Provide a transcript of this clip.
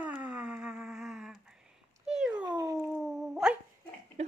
Yo. Ay!